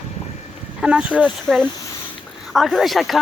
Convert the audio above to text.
Hemen şuraya süpürelim. Arkadaşlar.